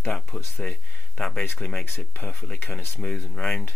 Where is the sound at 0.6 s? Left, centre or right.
Centre.